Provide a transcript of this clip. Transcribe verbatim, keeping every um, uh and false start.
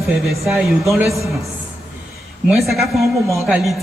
Fait ça, yo dans le silence. Moi, ça a fait un moment qualité.